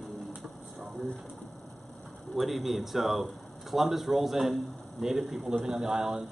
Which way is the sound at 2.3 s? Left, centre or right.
Centre.